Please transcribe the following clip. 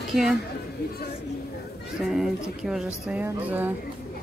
Такие уже стоят за.